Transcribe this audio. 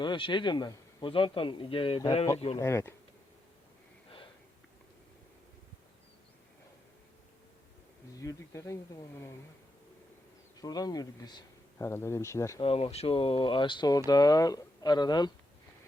Yok, şey diyorum ben. Pozantan Belemek yolu. Evet. Biz yürüdük, nereden yürüdük aman ya? Şuradan mı yürüdük biz? Herhalde öyle bir şeyler. Ha bak şu ağaçta oradan aradan.